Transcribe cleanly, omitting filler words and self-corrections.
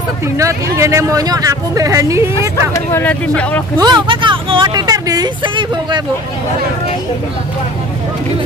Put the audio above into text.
Sedina iki ngene monyo aku mbek Hani. Astagfirullahaladzim ya Allah. Bu, kowe kok ngowotiter dhisik, Bu, kowe, Bu.